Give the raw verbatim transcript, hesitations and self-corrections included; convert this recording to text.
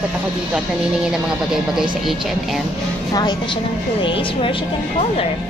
Ako dito at naniningin ng mga bagay-bagay sa H and M. Nakakita siya ng place where she can color.